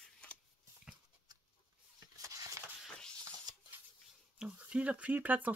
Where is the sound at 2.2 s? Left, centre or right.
Right.